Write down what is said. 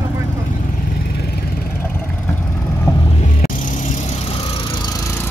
(no speech)